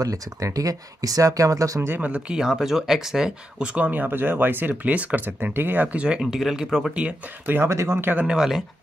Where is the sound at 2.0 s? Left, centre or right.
Right.